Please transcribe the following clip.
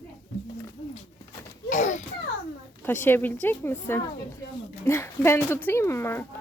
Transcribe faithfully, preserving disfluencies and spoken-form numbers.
Taşıyabilecek misin? Ben tutayım mı?